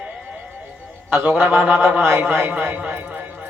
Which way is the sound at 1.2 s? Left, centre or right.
Right.